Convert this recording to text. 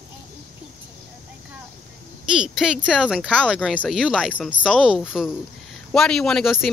And eat pigtails and collard greens. Eat pigtails and collard greens, so you like some soul food. Why do you want to go see